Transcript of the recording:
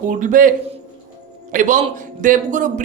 খুলবে এবং দেবগুরু।